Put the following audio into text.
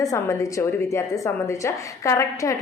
സംബന്ധിച്ച്, ഒരു വിദ്യാർത്ഥിയെ സംബന്ധിച്ച് കറക്റ്റായിട്ടുള്ള.